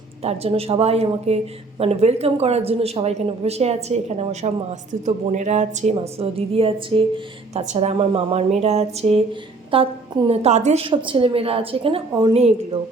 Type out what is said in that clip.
তার জন্য সবাই আমাকে মানে welcome করার জন্য সবাই এখানে বসে আছে। এখানে আমার সব মাসতুতো বোনেরা আছে, মাসতুতো দিদি আছে, তাছাড়া আমার মামার মেয়েরা আছে, তাদের সব ছেলেমেয়েরা আছে। এখানে অনেক লোক।